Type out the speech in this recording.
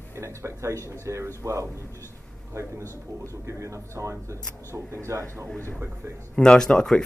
In expectations here as well, you're just hoping the supporters will give you enough time to sort things out. It's not always a quick fix. No, it's not a quick